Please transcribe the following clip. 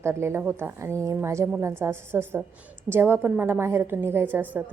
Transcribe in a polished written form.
उतरलेला होता. आणि माझ्या मुलांचं असंच असतं, जेव्हा पण मला माहेरातून निघायचं असतं.